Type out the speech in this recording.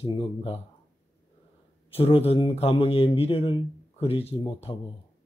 건가? 줄어든 감흥의 미래를 그리지 못하고.